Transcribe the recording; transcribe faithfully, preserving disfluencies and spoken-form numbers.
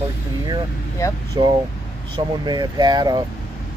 First of the year. Yep. So someone may have had a